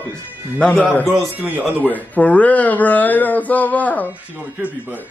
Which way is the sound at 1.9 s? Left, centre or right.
Centre.